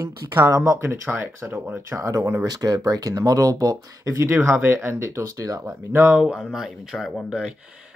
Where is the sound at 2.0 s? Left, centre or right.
Right.